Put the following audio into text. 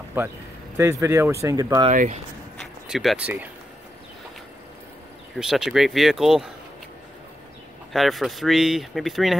But today's video, we're saying goodbye to Betsy. You're such a great vehicle. Had it for 3, maybe 3.5